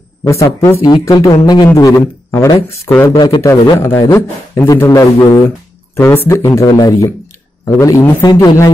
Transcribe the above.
അപ്പോൾ suppose equal to ഉണ്ടെങ്കിൽ എന്ത് വരും? അവിടെ സ്ക്വയർ ബ്രാക്കറ്റാ വരിക. അതായത് എന്ത് ഇന്റർവെൽ ആയിരിക്കും? അത് ക്ലോസ്ഡ് ഇന്റർവെൽ ആയിരിക്കും. അതുപോലെ ഇൻഫിനിറ്റി എല്ലാം.